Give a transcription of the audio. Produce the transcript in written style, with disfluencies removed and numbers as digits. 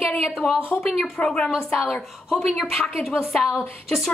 At the wall, hoping your program will sell or hoping your package will sell, just sort